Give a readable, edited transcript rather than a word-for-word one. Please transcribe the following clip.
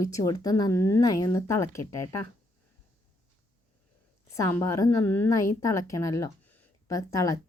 ഒഴിച്ച് കൊടുത്ത് നന്നായി ഒന്ന് തിളക്കട്ടെ കേട്ടോ. സാമ്പാർ നന്നായി തിളയ്ക്കണമല്ലോ. അപ്പോൾ.